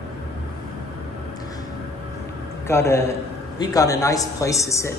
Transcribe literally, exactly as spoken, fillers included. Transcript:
Got a, we've got a nice place to sit.